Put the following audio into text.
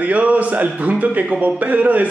Dios, al punto que, como Pedro